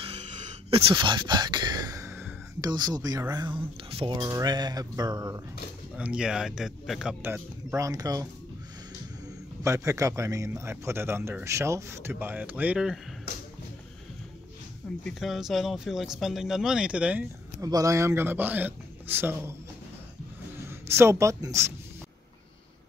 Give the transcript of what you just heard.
It's a 5-pack. Those will be around forever. And yeah, I did pick up that Bronco. By pick up, I mean I put it under a shelf to buy it later. Because I don't feel like spending that money today, but I am gonna buy it. So buttons.